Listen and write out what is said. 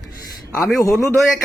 আমি হলুদ হয়ে।